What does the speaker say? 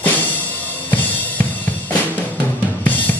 (no speech)